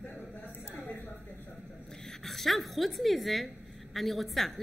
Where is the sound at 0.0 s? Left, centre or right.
Left.